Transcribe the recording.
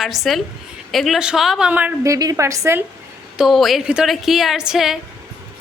Parcel, এগুলো সব আমার বেবির পার্সেল। তো এর ভিতরে কি আছে?